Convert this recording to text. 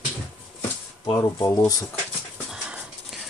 Пару полосок.